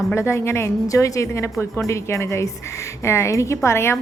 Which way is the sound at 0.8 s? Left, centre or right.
Left.